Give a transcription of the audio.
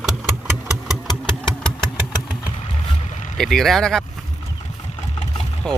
ติดดีแล้วนะครับ